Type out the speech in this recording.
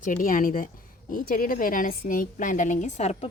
ചെടിയാണിത്. ഈ ചെടിയുടെ പേരാണ് സ്നേക്ക് പ്ലാന്റ് അല്ലെങ്കിൽ സർപ്പ.